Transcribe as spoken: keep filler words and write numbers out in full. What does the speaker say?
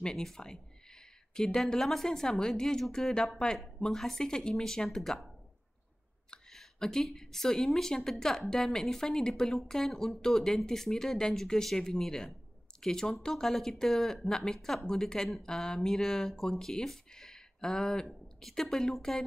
Magnify. Okay, dan dalam masa yang sama, dia juga dapat menghasilkan image yang tegak. Okay, so image yang tegak dan magnify ni diperlukan untuk dentist mirror dan juga shaving mirror. Okay, contoh kalau kita nak make up menggunakan uh, mirror concave, uh, kita perlukan.